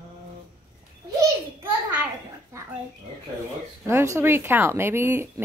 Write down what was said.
He's good higher salad. Okay, let's recount. Maybe.